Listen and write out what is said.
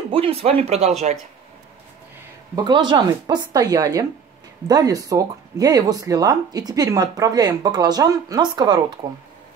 Будем с вами продолжать. Баклажаны постояли, дали сок, я его слила, и теперь мы отправляем баклажан на сковородку.